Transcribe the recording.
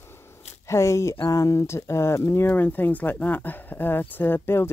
hay and manure and things like that to build.